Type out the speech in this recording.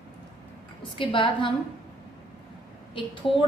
उसके बाद हम एक थोड़ा